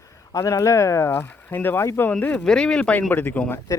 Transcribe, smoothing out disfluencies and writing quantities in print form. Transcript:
அதனால் இந்த வாய்ப்பை வந்து விரைவில் பயன்படுத்திக்கோங்க. சரி.